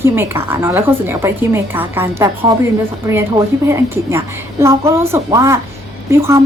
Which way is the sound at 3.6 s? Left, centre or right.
Centre.